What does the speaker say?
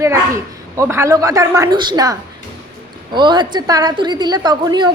রাখি, ও ভালো কথার মানুষ না, ও হচ্ছে তাড়াতাড়ি দিলে তখনই ও।